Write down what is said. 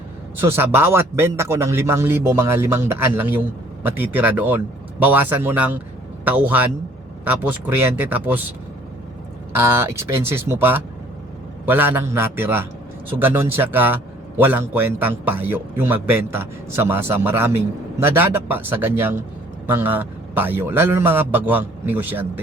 So sa bawat benta ko ng 5,000, mga 500 lang yung matitira doon. Bawasan mo ng tauhan, tapos kuryente, tapos expenses mo pa, wala nang natira. So ganon siya ka walang kwentang payo yung magbenta sa masa. Maraming nadadapa sa ganyang mga payo, lalo na mga baguhang negosyante.